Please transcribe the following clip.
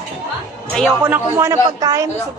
Ayoko na kumuha ng pagkain. Busog.